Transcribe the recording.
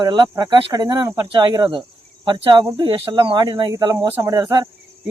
ಅವರೆಲ್ಲ ಪ್ರಕಾಶ್ ಕಡೆಯಿಂದ ನಾನು ಪರಿಚಯ ಆಗಿರೋದು. ಪರಿಚಯ ಆಗ್ಬಿಟ್ಟು ಎಷ್ಟೆಲ್ಲ ಮಾಡಿ ನನಗೆ ಈ ಥರ ಮೋಸ ಮಾಡಿದಾರೆ ಸರ್.